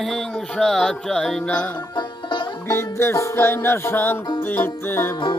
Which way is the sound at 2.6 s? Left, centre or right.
Left.